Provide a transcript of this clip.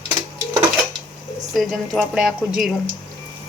સેજ અમથું આપણે આખું જીરું.